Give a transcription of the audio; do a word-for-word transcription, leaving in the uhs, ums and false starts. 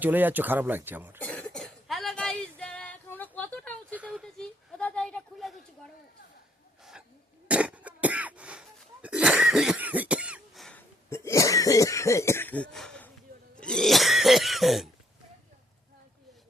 চলে যাচ্ছ, খারাপ লাগছে আমার। হ্যালো গাইস, এখন আমরা কতটা উঁচুতে উঠেছি। ও দাদা, এটা খুলে দিচ্ছি, গরম হচ্ছে।